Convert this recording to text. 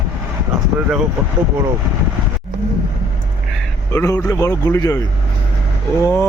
রাস্তায় দেখো কত বরফ, ওটা উঠলে বরফ গলে যাবে। ও।